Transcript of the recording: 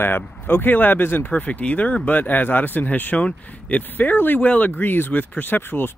Oklab isn't perfect either, but as Ottosson has shown, it fairly well agrees with perceptual